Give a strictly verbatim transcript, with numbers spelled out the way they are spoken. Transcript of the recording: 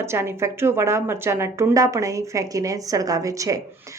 મરચાની ફેક્ટરીઓવાળા મરચાના ટુંડા પણ અહીં ફેંકીને સળગાવે છે.